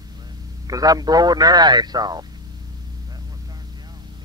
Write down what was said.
'Cause I'm blowing their ass off.